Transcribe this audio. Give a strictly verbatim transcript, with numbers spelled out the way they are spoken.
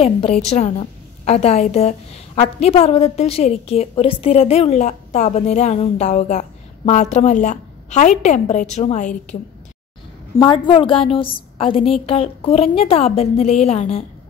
ടെമ്പറേച്ചറാണ്. അതായത് അഗ്നിപർവ്വതത്തിൽ ശരിക്ക് ഒരു സ്ഥിരതയുള്ള താപനിലയാണ് ഉണ്ടാവുക. മാത്രമല്ല ഹൈ ടെമ്പറേച്ചറുമായിരിക്കും. മഡ് വോൾക്കാനോസ് അതിനേക്കാൾ കുറഞ്ഞ താപനിലയിലാണ്.